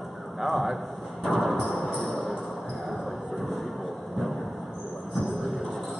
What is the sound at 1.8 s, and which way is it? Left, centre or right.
Speech, centre.